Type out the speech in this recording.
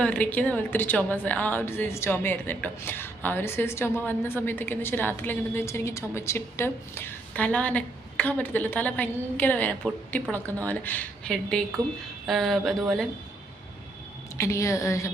ഉരയ്ക്കുന്ന പോലത്തെ ഒരു ചുമ, ആ ഒരു സൈസ് ചുമയായിരുന്നു കേട്ടോ. ആ ഒരു സൈസ് ചുമ വന്ന സമയത്തൊക്കെ എന്ന് വെച്ചാൽ രാത്രി എങ്ങനെയെന്ന് വെച്ചാൽ എനിക്ക് ചുമച്ചിട്ട് തല അനക്കാൻ പറ്റത്തില്ല, തല ഭയങ്കര വേദന, പൊട്ടി പൊളക്കുന്ന പോലെ ഹെഡേക്കും, അതുപോലെ എനിക്ക്.